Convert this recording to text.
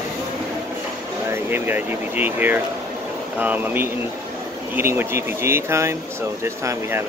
Alright, Game Guy GPG here. I'm eating with GPG time, so this time we have